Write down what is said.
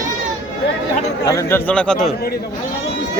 আপনার জোড়া কত?